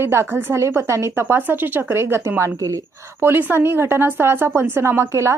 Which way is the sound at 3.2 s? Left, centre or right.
Right.